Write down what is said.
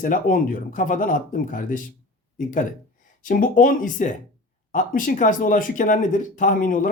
10 diyorum. Kafadan attım kardeşim. Dikkat et. Şimdi bu 10 ise 60'ın karşısında olan şu kenar nedir? Tahmini olarak.